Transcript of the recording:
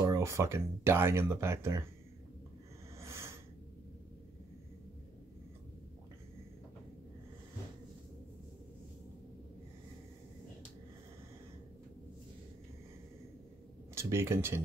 Zoro fucking dying in the back there. To be continued.